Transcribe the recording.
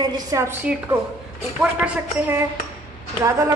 जिससे आप सीट को ऊपर कर सकते हैं, ज़्यादा।